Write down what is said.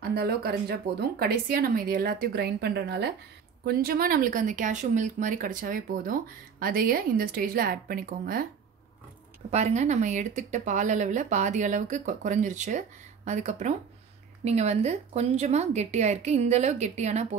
அந்த அளவுக்கு கரைஞ்சால் போதும். கடைசியாக நம்ம இது எல்லாத்தையும் கிரைண்ட் பண்ணுறனால கொஞ்சமாக நம்மளுக்கு அந்த கேஷ்யூ மில்க் மாதிரி கிடச்சாவே போதும். அதையே இந்த ஸ்டேஜில் ஆட் பண்ணிக்கோங்க. இப்போ பாருங்கள், நம்ம எடுத்துக்கிட்ட பால் அளவில் பாதி அளவுக்கு குறைஞ்சிருச்சு. அதுக்கப்புறம் நீங்கள் வந்து கொஞ்சமாக கெட்டியாக இருக்குது, இந்த அளவு கெட்டியானால் போதும்.